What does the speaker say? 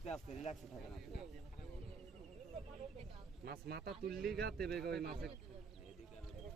আস্তে রিল্যাক্সে থাকেন আপনি। মাছ মাথা তুললি গা তেবে ওই মাছে।